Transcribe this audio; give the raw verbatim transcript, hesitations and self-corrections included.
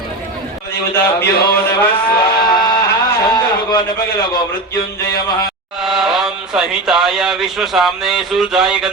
દેવતાભ્યો નમઃ સ્વાહા. શંકર ભગવાનને પગે લાગો. મૃત્યુંજય મહા. ઓમ સંહિતાય વિશ્વસામને સૂર્જાય.